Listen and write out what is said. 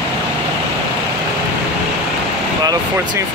Lotto 14.